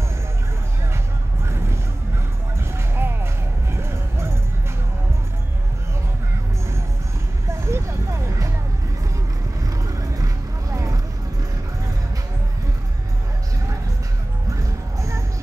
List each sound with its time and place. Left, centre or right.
2.6 s music: right
7.4 s a sound: right
9.6 s vehicle: right
14.5 s music: right